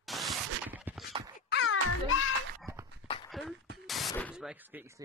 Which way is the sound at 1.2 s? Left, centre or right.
Centre.